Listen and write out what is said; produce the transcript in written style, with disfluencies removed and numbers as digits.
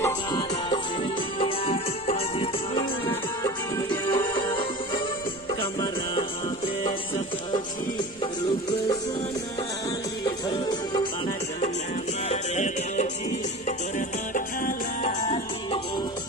कमरा। रूप सोनाली हो, बड़ा जाना मारे भौजी तोर।